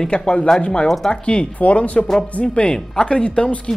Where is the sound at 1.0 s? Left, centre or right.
Centre.